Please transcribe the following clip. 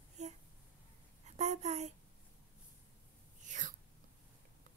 Yeah. Bye bye.